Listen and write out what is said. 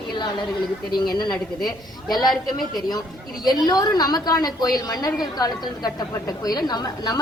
தெரியுங்க என்ன நடக்குது, எல்லாருக்குமே தெரியும். இது எல்லோரும் நமக்கான கோயில், மன்னர்கள் காலத்தில் கட்டப்பட்ட கோயிலை.